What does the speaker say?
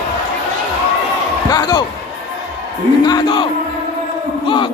Ricardo! Ricardo!